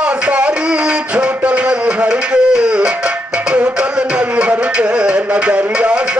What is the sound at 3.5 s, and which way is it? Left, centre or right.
Music, right.